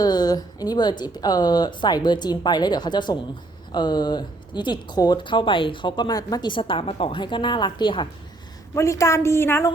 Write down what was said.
อันนี้เบอร์จีใส่เบอร์จีนไปแล้วเดี๋ยวเขาจะส่ง digit code เข้าไปเขาก็มาเมื่อกี้staff มาต่อให้ก็น่ารักดีค่ะ บริการดีนะโรง